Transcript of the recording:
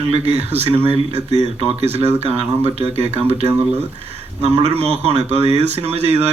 സിനിമയിൽ എത്തിയ ടോക്കീസിൽ അത് കാണാൻ പറ്റുക, കേൾക്കാൻ പറ്റുക എന്നുള്ളത് നമ്മളൊരു മോഹമാണ്. ഇപ്പോൾ അത് ഏത് സിനിമ ചെയ്താലും.